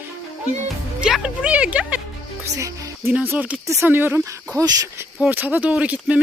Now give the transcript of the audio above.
Gel buraya gel. Kuzey, dinozor gitti sanıyorum. Koş, portala doğru gitmemiz.